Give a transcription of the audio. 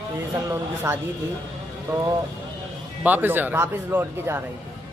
Relation में उनकी शादी थी तो वापस लौट के जा रही थी।